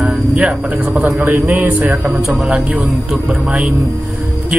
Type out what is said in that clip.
Ya, pada kesempatan kali ini saya akan mencoba lagi untuk bermain.